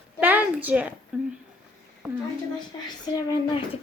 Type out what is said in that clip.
Bence. Arkadaşlar, sıra bende artık.